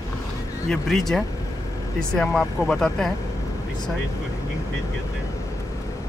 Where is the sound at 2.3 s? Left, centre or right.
Centre.